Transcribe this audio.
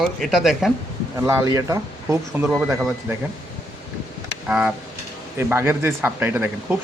এটা দেখেন, লাল ইয়েটা খুব সুন্দরভাবে দেখা যাচ্ছে দেখেন। আর এই বাঘের যে ছাপটা এটা দেখেন খুব।